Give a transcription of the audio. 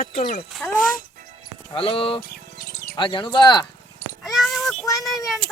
વાત કરો. Hello. Hello, હા જાનુબા. અલે અમે કોઈ નહીં.